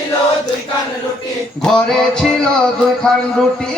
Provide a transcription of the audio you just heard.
ঘরে ছিল দুইখান রুটি।